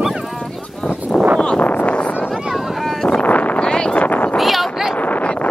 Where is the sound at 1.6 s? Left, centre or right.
Left.